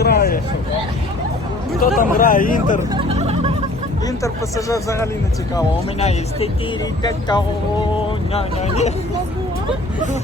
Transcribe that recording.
Грає. Хто там грає? Інтер. Інтер ПСЖ взагалі не цікаво. У мене є тітірі, какао, ня-ня-ня.